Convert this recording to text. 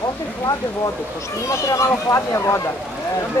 Ovde hlade vodu, pošto njima treba malo hladnija voda. Onda